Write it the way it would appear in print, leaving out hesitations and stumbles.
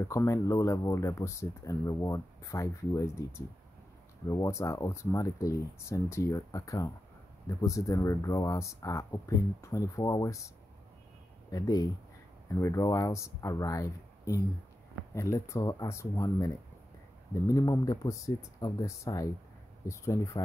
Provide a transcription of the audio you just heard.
Recommend low level deposit and reward 5 USDT. Rewards are automatically sent to your account. Deposit and withdrawals are open 24 hours a day, and withdrawals arrive in as little as 1 minute. The minimum deposit of the site is 25.